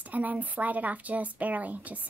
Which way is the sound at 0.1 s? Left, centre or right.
Right.